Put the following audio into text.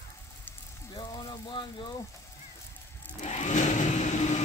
بیا اونا بوان بیو.